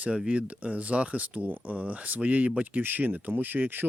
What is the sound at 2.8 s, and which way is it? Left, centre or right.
Speech, right.